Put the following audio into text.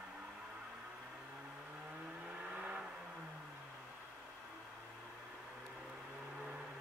(no speech)